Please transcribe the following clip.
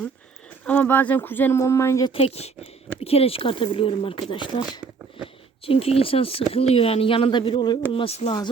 Ama bazen kuzenim olmayınca tek bir kere çıkartabiliyorum arkadaşlar. Çünkü insan sıkılıyor yani, yanında biri olması lazım.